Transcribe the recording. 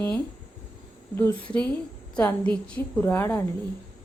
दुसरी चांदीची कुऱ्हाड आणली.